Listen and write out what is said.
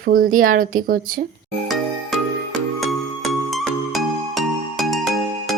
ফুল দিয়ে আরতি করছে।